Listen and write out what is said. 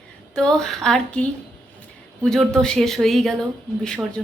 তো আর কি, পুজোর তো শেষ হয়েই গেল, বিসর্জন।